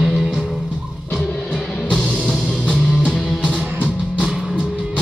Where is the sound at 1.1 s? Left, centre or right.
Left.